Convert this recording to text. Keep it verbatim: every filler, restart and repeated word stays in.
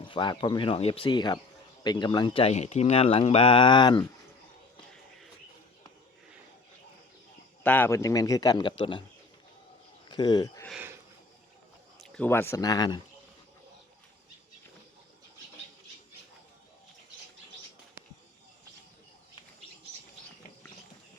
ฝากพ่อแม่พี่น้อง FC ครับ เป็นกำลังใจให้ทีมงานหลังบ้าน ตาเพิ่นจังแม่นคือกันกับตัวนั้น คือ คือวาสนานั่น